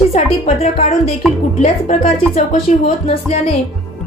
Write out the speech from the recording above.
साठी पत्र काढून देखील कुठल्याच प्रकारची चौकशी होत नसल्याने.